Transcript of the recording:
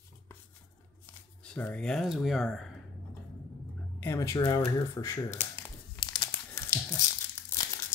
Sorry guys, we are amateur hour here for sure.